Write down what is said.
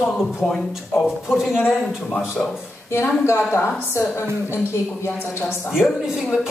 On the point of putting an end to myself. Eram gata să îmi închei cu viața aceasta. The only thing that